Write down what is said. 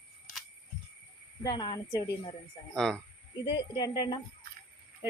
ഇതാണ് ആനച്ചെടി എന്ന് പറയുന്ന സാധനം. ഇത് രണ്ടെണ്ണം.